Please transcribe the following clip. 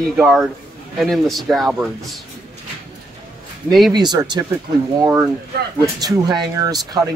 Guard, and in the scabbards. Navies are typically worn with two hangers cutting